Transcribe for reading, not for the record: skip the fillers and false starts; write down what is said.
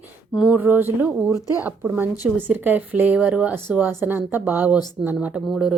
3 రోజులు ఊరితే అప్పుడు మంచి ఉసిరికాయ ఫ్లేవరు, సువాసన అంతా బాగా వస్తుంది అనమాట మూడో రోజు.